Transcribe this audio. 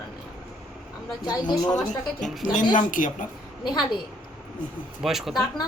আমরা চাই যে সমাজটাকে ঠিক মেয়ের নাম কি আপনার? নেহা দে। বয়স কত? ডাকনাম।